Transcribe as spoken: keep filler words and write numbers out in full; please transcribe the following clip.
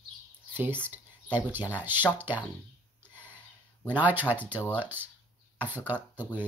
First, they would yell out, "Shotgun." When I tried to do it, I forgot the word.